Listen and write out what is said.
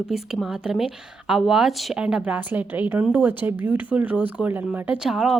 రూపీస్కి మాత్రమే ఆ వాచ్ అండ్ ఆ బ్రాస్లెట్ ఈ రెండు వచ్చాయి. Beautiful rose gold అనమాట. చాలా.